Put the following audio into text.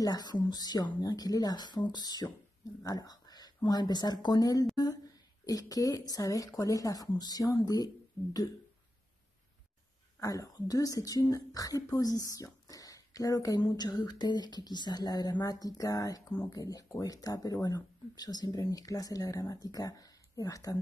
La función, ¿no? Quelle est la fonction? Alors, vamos a empezar con el de. Es que sabes cuál es la función de de. Alors, de, c'est une préposition. Claro que hay muchos de ustedes que quizás la gramática es como que les cuesta, pero bueno, yo siempre en mis clases la gramática es bastante.